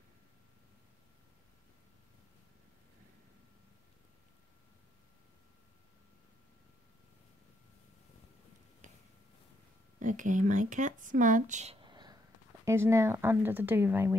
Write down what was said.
Okay, my cat Smudge is now under the duvet.